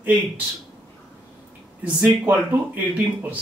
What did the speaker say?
8 is equal to 18%.